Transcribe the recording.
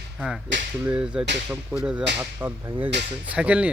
হ্যাঁ। স্কুলে যাইতে সব করে যে হাত টাত ভেঙে গেছে। সাইকেল নিয়ে?